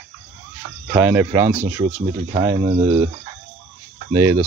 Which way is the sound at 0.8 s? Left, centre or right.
Centre.